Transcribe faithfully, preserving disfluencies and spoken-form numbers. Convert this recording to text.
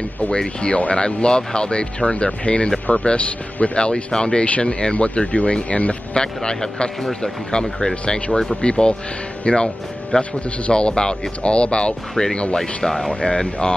A way to heal. And I love how they've turned their pain into purpose with Ellie's Foundation and what they're doing. And the fact that I have customers that can come and create a sanctuary for people, you know, that's what this is all about. It's all about creating a lifestyle. And um,